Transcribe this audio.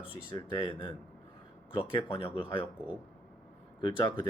수 있을 때에는 그렇게 번역을 하였고, 글자 그대로.